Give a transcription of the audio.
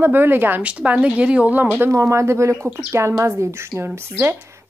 Böyle gelmişti. Ben de geri yollamadım. Normalde böyle kopuk gelmez diye düşünüyorum size.